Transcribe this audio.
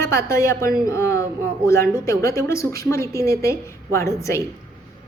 पातळी आपण ओलांडू तेवढं तेवढं सूक्ष्म रीतीने ते वाढत जाईल.